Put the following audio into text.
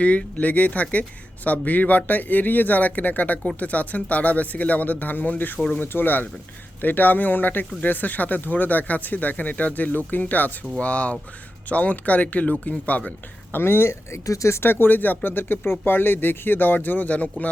ভিড় লেগেই থাকে। সব ভিড়ভাট্টা এড়িয়ে যারা কেনাকাটা করতে চাচ্ছেন তারা বেসিক্যালি আমাদের ধানমন্ডি শোরুমে চলে আসবেন। তো এটা আমি ওড়নাটা একটু ড্রেসের সাথে ধরে দেখাচ্ছি। দেখেন এটার যে লুকিংটা আছে, ওয়াও, চমৎকার একটি লুকিং পাবেন। আমি একটু চেষ্টা করি যে আপনাদেরকে প্রপারলি দেখিয়ে দেওয়ার জন্য, যেন কোনো